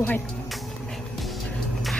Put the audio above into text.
Hide.